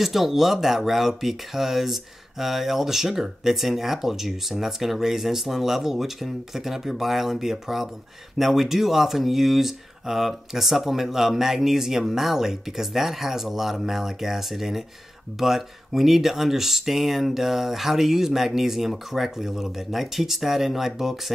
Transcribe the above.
Just don't love that route because all the sugar that's in apple juice, and that's going to raise insulin level, which can thicken up your bile and be a problem. Now, we do often use a supplement, magnesium malate, because that has a lot of malic acid in it, but we need to understand how to use magnesium correctly a little bit. And I teach that in my books.